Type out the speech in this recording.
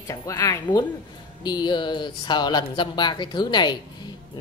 Chẳng có ai muốn đi sờ lần dăm ba cái thứ này.